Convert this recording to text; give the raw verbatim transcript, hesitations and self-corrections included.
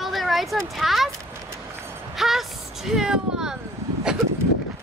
That rides on Taz has to um.